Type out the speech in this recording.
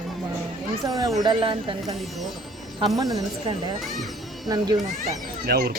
ಹಿಂಸೆ ಉಡಲ್ಲ ಅಂತ ಅನ್ಕೊಂಡಿದ್ದು. ಅಮ್ಮನ ನೆನೆಸ್ಕೊಂಡೆ, ನನಗೆ ಇವನು ಹುಟ್ಟ. ಯಾವ ಊರು?